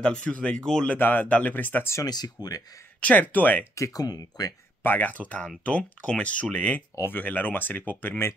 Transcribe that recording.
fiuto del gol, dalle prestazioni sicure. Certo è che comunque pagato tanto, come Soulé, ovvio che la Roma se li può permettere.